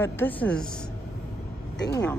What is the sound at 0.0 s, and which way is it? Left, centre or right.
A woman's voice, centre.